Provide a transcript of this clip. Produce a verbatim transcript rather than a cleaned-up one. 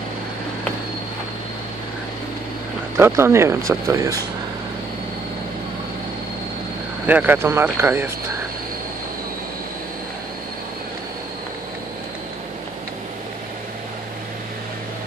A to to nie wiem, co to jest. Jaka to marka jest.